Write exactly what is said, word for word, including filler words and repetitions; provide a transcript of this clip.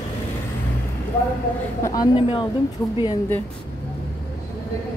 Ben anneme aldım, çok beğendi.